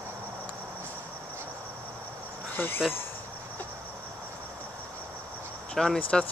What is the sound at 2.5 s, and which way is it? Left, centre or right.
Speech, left.